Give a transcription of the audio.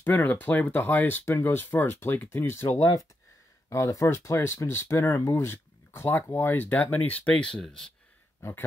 Spinner, the player with the highest spin goes first. Play continues to the left. The first player spins a spinner and moves clockwise that many spaces. Okay.